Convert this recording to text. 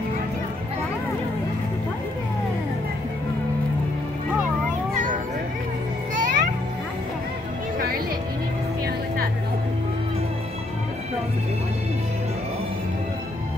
Charlotte, you need to stand with us.